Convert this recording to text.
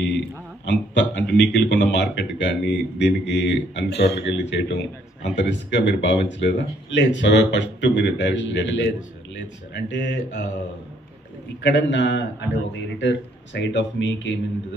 అంత అంటే నిఖిల్కున్న మార్కెట్ కానీ దీనికి అన్ని చోట్లకి వెళ్ళి చేయటం అంత రిస్క్గా మీరు భావించలేదా? లేదు సార్. ఫస్ట్ మీరు డైరెక్షన్ చేయడం? లేదు సార్, లేదు సార్. అంటే ఇక్కడ నా అంటే ఒక editor side of me came in.